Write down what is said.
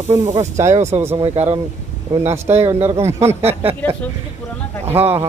নতুন বকস চাইও সব সময়, কারণ ওই নাচটাই অন্যরকম মানে। সব কিছু পুরানা থাকে। হ্যাঁ।